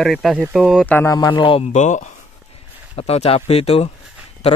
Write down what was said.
Mayoritas itu tanaman lombok atau cabai itu.